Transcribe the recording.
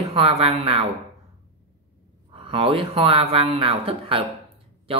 Hoa văn nào thích hợp cho.